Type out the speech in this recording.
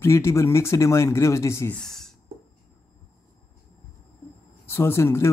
Pretibial myxedema in Graves' disease. So also in Graves'